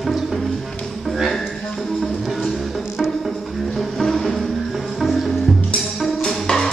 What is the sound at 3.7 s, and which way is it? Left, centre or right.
Music, centre.